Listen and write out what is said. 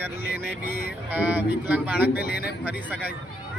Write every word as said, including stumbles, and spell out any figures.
લઈને બી અ, વિકલાંગ બાળકને લઈને ફરી શકાય.